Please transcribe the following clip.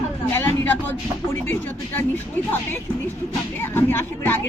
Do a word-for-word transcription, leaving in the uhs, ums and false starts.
মেলা নিরাপদ পরিবেশ যতটা নিশ্চিত হবে, সুনিশ্চিত হবে, আমি আশা করি আগের।